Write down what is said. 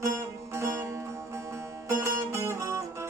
(no speech)